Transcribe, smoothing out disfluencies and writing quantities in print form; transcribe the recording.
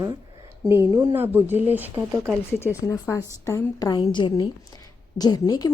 నేను నా బుజ్జి లేషికతో కలిసి చేసిన first time train జర్నీకి.